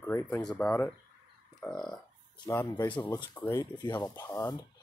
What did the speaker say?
Great things about it. It's not invasive. It looks great if you have a pond.